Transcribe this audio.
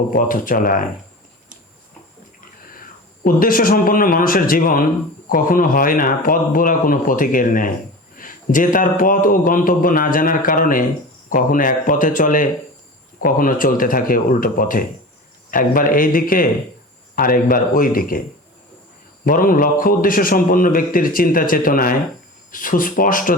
পথ চলায়। উদ্দেশ্য সম্পন্ন মানুষের জীবন কখনো হয় না পথ বোলা কোনো পথিকের ন্যায়, যে তার পথ ও গন্তব্য না জানার কারণে কখনো এক পথে চলে, কখনো চলতে থাকে উল্টো পথে, একবার এই দিকে আর একবার ওই দিকে। বরং লক্ষ্য উদ্দেশ্য সম্পন্ন ব্যক্তির চিন্তা চেতনায় সুস্পষ্ট।